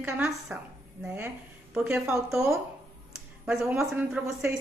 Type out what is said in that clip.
Encanação, né? Porque faltou, mas eu vou mostrando pra vocês.